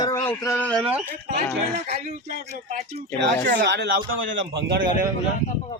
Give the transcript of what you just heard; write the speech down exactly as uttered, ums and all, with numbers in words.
उतरायला झालं. हे बघा. गाडी लावता का त्याला भंगार गाड्या तुला?